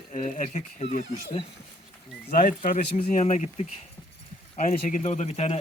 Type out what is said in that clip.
Erkek hediye etmişti. Zahit kardeşimizin yanına gittik. Aynı şekilde o da bir tane.